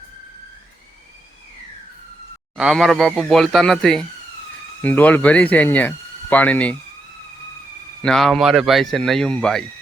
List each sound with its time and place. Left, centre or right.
2.6 s speech: centre
8.0 s speech: centre